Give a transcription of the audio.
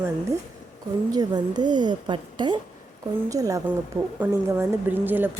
வந்து கொஞ்சம் வந்து பட்டை, கொஞ்சம் லவங்கப்பூ. நீங்கள் வந்து பிரிஞ்சியில்.